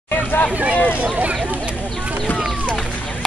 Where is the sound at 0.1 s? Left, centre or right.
Left.